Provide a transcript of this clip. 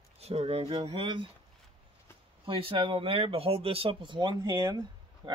So we're going to go ahead, place that on there, but hold this up with one hand.